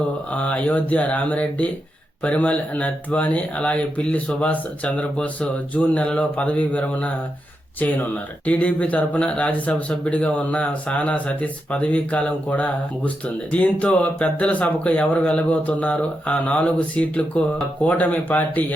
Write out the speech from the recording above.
అయోధ్య రామిరెడ్డి, పరిమల్ నత్వాని, అలాగే పిల్లి సుభాష్ చంద్రబోస్ జూన్ నెలలో పదవీ విరమణ చేయనున్నారు. టీడీపీ తరపున రాజ్యసభ సభ్యుడిగా ఉన్న సానా సతీష్ పదవీ కాలం కూడా ముగుస్తుంది. దీంతో పెద్దల సభకు ఎవరు వెళ్ళబోతున్నారు? ఆ 4 సీట్లకు కూటమి పార్టీ